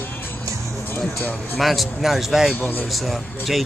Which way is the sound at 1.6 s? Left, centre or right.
Centre.